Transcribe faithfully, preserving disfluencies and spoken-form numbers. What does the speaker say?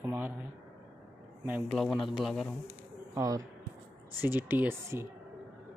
कुमार है, मैं ब्लॉग बना ब्लॉगर हूँ और C G T S C.